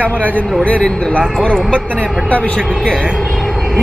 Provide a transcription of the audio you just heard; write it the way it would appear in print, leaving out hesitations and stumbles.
ಚಾಮರಾಜೇಂದ್ರ ಒಡೆಯರೇಂದ್ರಲ್ಲ ಅವರ 9ನೇ ಪಟ್ಟಾಭಿಷೇಕಕ್ಕೆ.